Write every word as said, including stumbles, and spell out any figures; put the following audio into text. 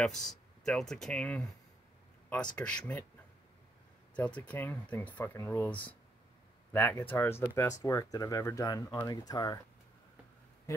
Jeff's Delta King, Oscar Schmidt Delta King. Thing fucking rules. That guitar is the best work that I've ever done on a guitar.